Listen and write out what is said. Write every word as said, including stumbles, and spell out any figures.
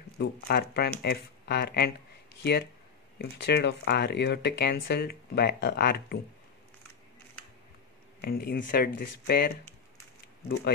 Do R prime F R, and here instead of R you have to cancel by a R two and insert this pair, do a.